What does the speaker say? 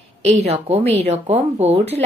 এই রকম এই রকম বোর্ড।